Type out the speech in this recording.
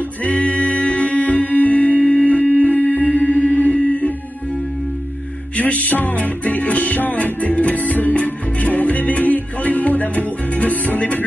Je veux chanter et chanter pour ceux qui m'ont réveillé quand les mots d'amour ne sonnaient plus.